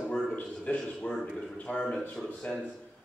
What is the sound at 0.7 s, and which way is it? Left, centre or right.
A man's voice, left.